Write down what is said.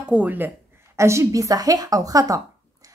يقول. أجب بصحيح أو خطأ.